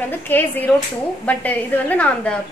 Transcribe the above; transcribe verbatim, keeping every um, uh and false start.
வந்து K zero two. But இது வந்து நான் அந்த